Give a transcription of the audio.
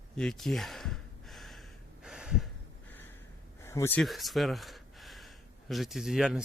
Які в усіх сферах життєдіяльності.